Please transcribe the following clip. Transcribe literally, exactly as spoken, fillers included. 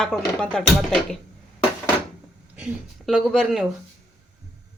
ಹಾಕೊಂಡು ಮುಖಂತ ಮತ್ತೆ ಆಕೆ. ಲಘು ಬರ್ರಿ ನೀವು.